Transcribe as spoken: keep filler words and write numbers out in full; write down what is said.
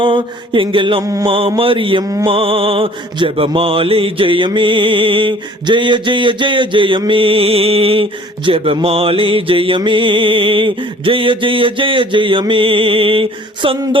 எங்கள் அம்மா மரியம்மா. ஜெபமாலை ஜெயமே, ஜெய ஜெய ஜெய ஜெயமே. ஜெபமாலை ஜெயமே, ஜெய ஜெய ஜெய ஜெயமே. சந்தோ.